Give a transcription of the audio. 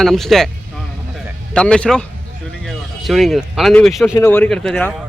ನಮಸ್ತೆ, ತಮ್ಮ ಹೆಸರು? ಶಿವಲಿಂಗ. ಅಣ್ಣ, ನೀವು ಎಷ್ಟು ವರ್ಷದಿಂದ ಹೋರಿ ಕಟ್ತಾ ಇದ್ದೀರಾ?